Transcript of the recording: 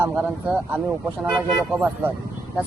कामगारांचं आम्ही उपोषणाला जे लोक बसलो त्या.